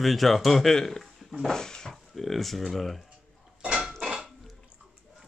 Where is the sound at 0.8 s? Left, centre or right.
Centre.